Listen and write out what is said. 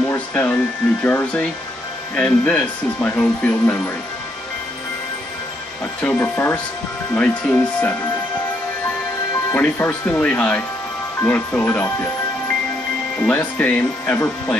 Moorestown, New Jersey, and this is my home field memory. October 1st, 1970. 21st and Lehigh, North Philadelphia. The last game ever played.